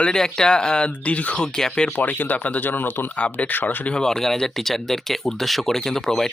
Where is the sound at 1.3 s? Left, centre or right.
Centre.